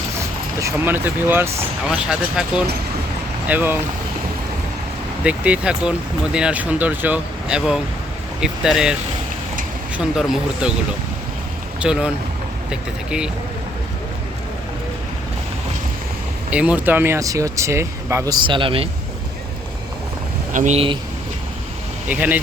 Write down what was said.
তো সম্মানিত ভিউয়ার্স, আমার সাথে থাকুন এবং দেখতেই থাকুন মদিনার সৌন্দর্য এবং ইফতারের সুন্দর মুহূর্তগুলো। চলুন দেখতে থাকি। এই মুহূর্তে আমি আছি হচ্ছে বাবুস সালামে। আমি এখানে।